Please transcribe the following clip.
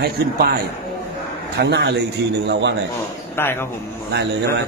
ให้ขึ้นป้าย ครั้งหน้าเลยอีกทีหนึ่งเราว่าไง ก็ได้ครับผม ได้เลยใช่ไหม